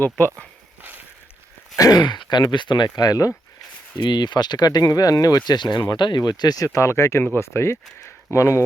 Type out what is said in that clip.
గొప్ప కనిపిస్తున్నాయి కాయలు. ఇవి ఫస్ట్ కటింగ్వి అన్నీ వచ్చేసినాయి అనమాట. ఇవి వచ్చేసి తాలకాయ కిందకు వస్తాయి. మనము.